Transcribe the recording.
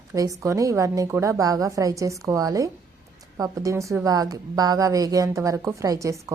వేసుకొని ఇవన్నీ కూడా బాగా ఫ్రై చేసుకోవాలి. పప్పు దినుసులు బాగా వేగేంత వరకు ఫ్రై చేసుకోవాలి.